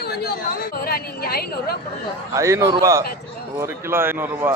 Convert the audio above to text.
நீங்க 500 ரூபா கொடுங்க. 500 ரூபா ஒரு கிலோ, 500 ரூபா.